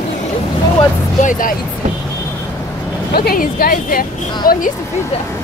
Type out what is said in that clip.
You know what his boys are eating. Okay, his guys there. Oh, he used to feed them.